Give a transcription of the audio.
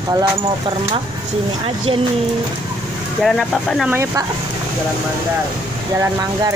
Kalau mau permak sini aja nih. Jalan apa Pak namanya Pak? Jalan Manggar. Jalan Manggar.